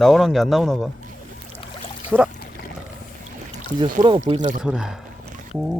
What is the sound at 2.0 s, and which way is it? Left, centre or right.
Boat, centre.